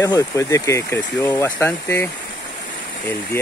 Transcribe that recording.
Después de que creció bastante, el día